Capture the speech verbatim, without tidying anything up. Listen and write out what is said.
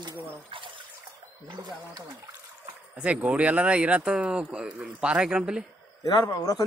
আচ্ছা, গৌড়িয়ালারা এরা তো পার হয় কিরম পেলে? এরা ওরা।